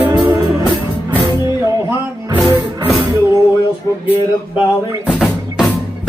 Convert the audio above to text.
Give me your heart and make it real, or else forget about it.